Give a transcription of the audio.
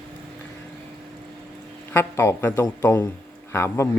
ถ้าตอบกันตรงๆ ถามว่า